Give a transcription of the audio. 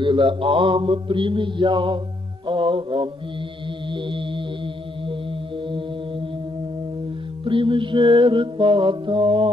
Îl am prin ea, amin. Prin jertfa Ta.